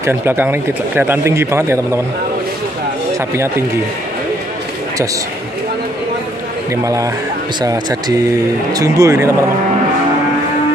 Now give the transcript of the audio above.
Bagian belakang ini kelihatan tinggi banget ya teman-teman. Sapinya tinggi. Jos. Ini malah bisa jadi jumbo ini teman-teman.